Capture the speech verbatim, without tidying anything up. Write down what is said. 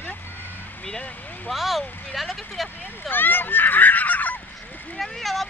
Mira, Daniel. ¡Wow! Mira lo que estoy haciendo. Mira, mira, vamos.